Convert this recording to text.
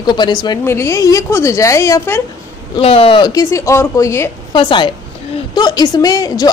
को पनिशमेंट मिली है, ये खुद जाए या फिर किसी और को ये फंसाए। तो इसमें जो